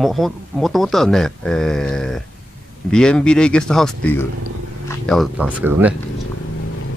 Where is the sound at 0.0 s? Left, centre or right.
Centre.